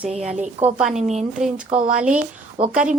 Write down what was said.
చేయాలి. కోపాన్ని నియంత్రించుకోవాలి. ఒకరి